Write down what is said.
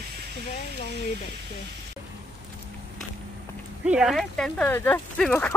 It's a very long way back here. Yeah. I'm very tempted to just swim across.